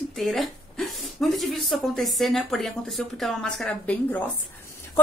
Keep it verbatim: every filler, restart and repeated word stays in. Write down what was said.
Inteira. Muito difícil isso acontecer, né? Porém, aconteceu porque é uma máscara bem grossa.